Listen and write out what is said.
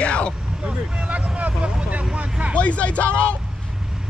Yeah. What you say, Tyrone?